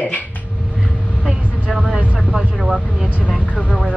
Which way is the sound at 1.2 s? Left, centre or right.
Right.